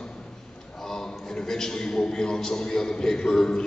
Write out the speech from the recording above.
And eventually we'll be on some of the other pay-per-view.